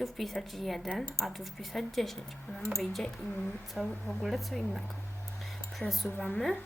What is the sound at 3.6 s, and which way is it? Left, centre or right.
Speech, centre.